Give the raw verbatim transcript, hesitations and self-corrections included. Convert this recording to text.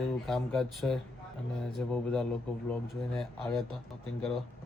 એવું કામકાજ છે અને આજે બહુ બધા લોકો બ્લોગ જોઈને આવ્યા હતા શોપિંગ કરવા.